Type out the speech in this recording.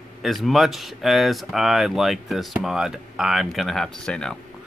As much as I like this mod, I'm gonna have to say no.